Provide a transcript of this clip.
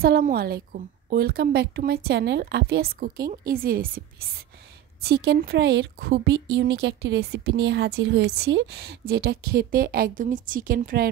আসসালামু আলাইকুম, welcome back to my channel Afia's cooking easy recipes. Chicken ফ্রাইয়ের খুবই unique একটি রেসিপি নিয়ে হাজির হয়েছি, যেটা খেতে একদমই চিকেন ফ্রাইয়ের।